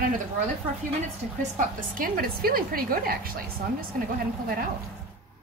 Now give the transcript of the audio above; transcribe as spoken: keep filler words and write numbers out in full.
Under the broiler for a few minutes to crisp up the skin, but it's feeling pretty good actually, so I'm just gonna go ahead and pull that out.